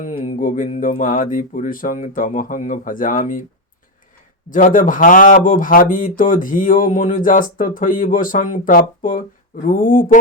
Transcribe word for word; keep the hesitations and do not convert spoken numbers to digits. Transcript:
গোবিন্দমাদি পুরুষং তমহং ভজামি। যদ্ভাব ভাবিত ধিয়ো মনুজাস্তথৈব সংপ্রাপ্য রূপ।